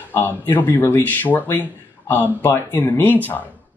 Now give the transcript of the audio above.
It'll be released shortly, but in the meantime,